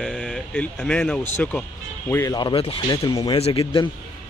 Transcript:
الأمانة والثقة والعربيات الحالات المميزة جدا.